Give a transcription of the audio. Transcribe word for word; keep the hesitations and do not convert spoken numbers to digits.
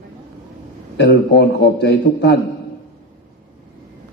เจริญพรขอบใจทุกท่าน